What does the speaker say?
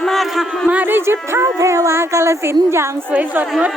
มากค่ะ มาด้วยชุดผ้าแพรวากาฬสินธุ์อย่างสวยสดงด